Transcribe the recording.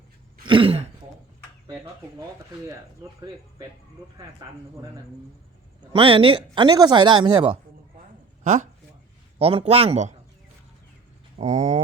ของ8น็อต6ล้อกระเทยอ่ะรถเขาเรียก8รถ5ตันพวกนั้นน่ะ ไม่อันนี้ก็ใส่ได้ไม่ใช่บ่ มันกว้าง ฮะ อ๋อ มันกว้างบ่ อ๋อ